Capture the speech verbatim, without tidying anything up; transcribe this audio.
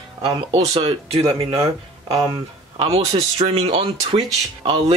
Um, also, do let me know. Um, I'm also streaming on Twitch. I'll